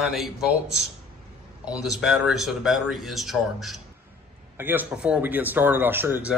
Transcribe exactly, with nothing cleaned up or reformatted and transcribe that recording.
Eight volts on this battery, so the battery is charged. I guess before we get started, I'll show you exactly.